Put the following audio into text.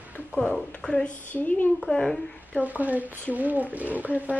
Такая вот красивенькая, такая тепленькая.